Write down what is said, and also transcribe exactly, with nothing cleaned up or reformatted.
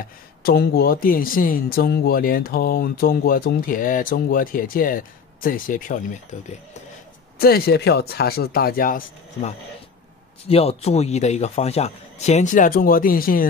中国电信、中国联通、中国中铁、中国铁建这些票里面，对不对？这些票才是大家什么要注意的一个方向。前期的中国电信。